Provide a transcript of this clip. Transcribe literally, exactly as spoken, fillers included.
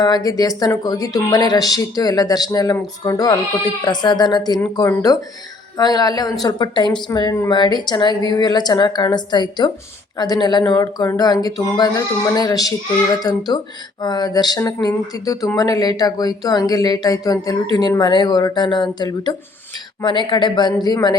ಹಾಗೆ ದೇವಸ್ಥಾನಕ್ಕೆ ಹೋಗಿ ತುಂಬಾ ರಶ್ ಇತ್ತು. ಎಲ್ಲ ದರ್ಶನ ಎಲ್ಲ ಮುಗಿಸ್ಕೊಂಡು ಅಲ್ಲಿ ಕೊಟ್ಟಿದ್ದ ಪ್ರಸಾದನ ತಿನ್ಕೊಂಡು ಹಾಗೆ ಅಲ್ಲೇ ಒಂದು ಸ್ವಲ್ಪ ಟೈಮ್ ಸ್ಪೆಂಡ್ ಮಾಡಿ, ಚೆನ್ನಾಗಿ ವ್ಯೂ ಎಲ್ಲ ಚೆನ್ನಾಗಿ ಕಾಣಿಸ್ತಾ ಇತ್ತು. ಅದನ್ನೆಲ್ಲ ನೋಡಿಕೊಂಡು ಹಂಗೆ ತುಂಬ ಅಂದರೆ ತುಂಬಾ ರಶ್ ಇತ್ತು ಇವತ್ತಂತೂ. ದರ್ಶನಕ್ಕೆ ನಿಂತಿದ್ದು ತುಂಬಾ ಲೇಟಾಗೋಯಿತು. ಹಂಗೆ ಲೇಟ್ ಆಯಿತು ಅಂತೇಳ್ಬಿಟ್ಟು ಇನ್ನೇನು ಮನೆಗೆ ಹೊರಟೋಣ ಅಂತೇಳ್ಬಿಟ್ಟು ಮನೆ ಕಡೆ ಬಂದ್ವಿ. ಮನೆ.